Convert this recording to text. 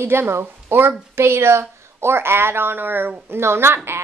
Demo or beta or add-on or no, not add.